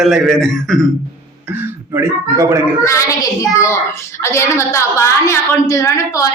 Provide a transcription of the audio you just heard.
ಎಲ್ಲ ಇವೇನೆ ನೋಡಿ, ಮುಖ ಬಡಂಗಿರುತ್ತೆ. ನಾನೇ ಗೆದ್ದಿದ್ದು. ಅದೇನು ಗೊತ್ತಾ, ಪಾನಿ ಹಾಕೊಂಡ್ ತಿಂದ್ರೆ.